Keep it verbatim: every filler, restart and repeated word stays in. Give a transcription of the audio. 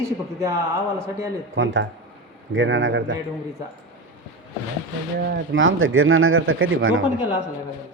दिवशी फक्त त्या अहवालासाठी आले. कोणता? गिरणानगरचा? नाही, डोंगरीचा. मग आमचा गिरणानगरचा कधी बनवला? तो पण केला असेल एखाद्या.